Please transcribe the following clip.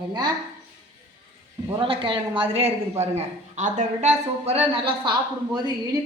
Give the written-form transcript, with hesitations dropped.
உருளைக்கிழங்கு மாதிரியே இருக்குது பாருங்கள். அதை விட சூப்பராக நல்லா சாப்பிடும்போது.